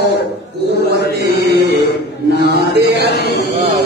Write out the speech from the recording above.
कुव्वते नादे Ali.